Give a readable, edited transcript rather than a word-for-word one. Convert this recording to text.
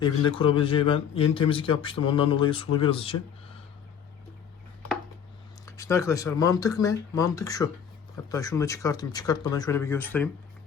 Evinde kurabileceği, ben yeni temizlik yapmıştım. Ondan dolayı sulu biraz içi. Şimdi arkadaşlar, mantık ne? Mantık şu. Hatta şunu da çıkartayım. Çıkartmadan şöyle bir göstereyim.